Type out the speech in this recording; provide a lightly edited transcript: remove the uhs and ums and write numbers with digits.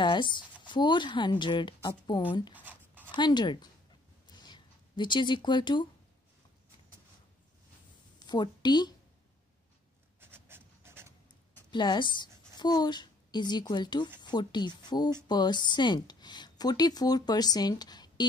Plus 400 upon 100, which is equal to 40 plus 4 is equal to 44%. 44%